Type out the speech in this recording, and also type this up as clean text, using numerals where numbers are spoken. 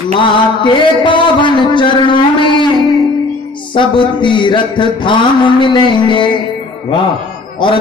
माँ के पावन चरणों में सब तीर्थ धाम मिलेंगे। वाह। और।